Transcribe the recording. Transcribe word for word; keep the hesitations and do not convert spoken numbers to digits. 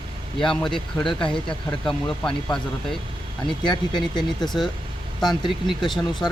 यामध्ये खडक आहे, त्या खडकामुळं पाणी पाझरत आहे आणि त्या ठिकाणी त्यांनी तसं तांत्रिक निकषानुसार.